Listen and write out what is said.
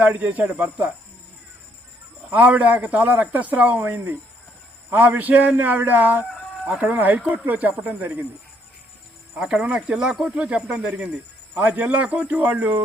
దాడి చేశాడు భర్త. ఆవిడ చాలా రక్తస్రావం అయింది. ఆ విషయాన్ని ఆవిడ అక్కడున్న హైకోర్టులో చెప్పడం జరిగింది. అక్కడున్న జిల్లా కోర్టులో చెప్పడం జరిగింది. ఆ జిల్లా కోర్టు వాళ్ళు.